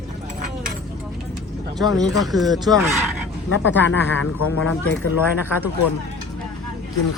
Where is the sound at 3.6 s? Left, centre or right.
Left.